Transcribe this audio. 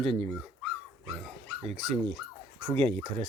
님이 역순이 부견이 들었.